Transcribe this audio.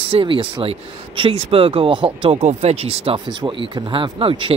Seriously, cheeseburger or hot dog or veggie stuff is what you can have. No chips.